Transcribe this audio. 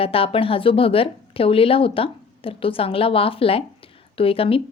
आता आपण हा जो भगर ठेवलेला होता तर तो चांगला वाफलाय, तो एका मी